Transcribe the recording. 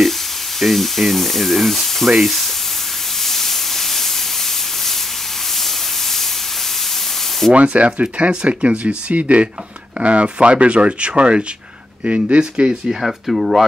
In its place. Once after 10 seconds you see the fibers are charged. In this case, you have to